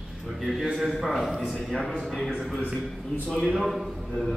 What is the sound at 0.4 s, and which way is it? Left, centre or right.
A man's voice, centre.